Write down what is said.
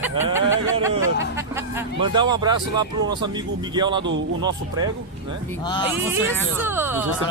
É, garoto. Mandar um abraço lá pro nosso amigo Miguel lá do O Nosso Prego, né? Ah, isso!